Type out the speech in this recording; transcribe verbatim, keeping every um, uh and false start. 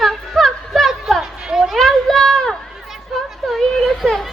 হা, ওরে আল্লাহ, সব তো হয়ে গেছে।